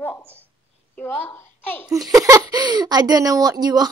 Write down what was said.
What you are. Hey. I don't know what you are.